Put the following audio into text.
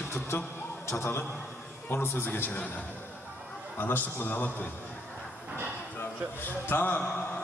Tuttu çatalı. Onun sözü geçer evde. Anlaştık mı damat bey? Tamam.